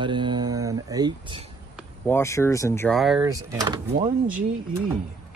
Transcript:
In 8 washers and dryers and 1 GE.